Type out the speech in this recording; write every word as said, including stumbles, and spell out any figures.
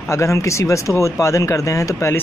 अगर हम किसी वस्तु का उत्पादन करते हैं तो पहले।